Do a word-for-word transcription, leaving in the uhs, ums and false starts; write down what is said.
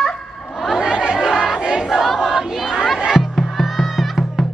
女たちは戦争法に反対。